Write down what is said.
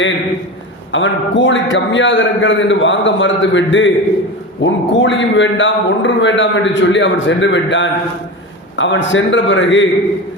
அவன் கூலி கம்மியாக இருக்கிறது என்று வாங்க மறுத்துவிட்டு உன் கூலியும் வேண்டாம் ஒன்றும் வேண்டாம் என்று சொல்லி அவன் சென்று விட்டான். அவன் சென்ற பிறகு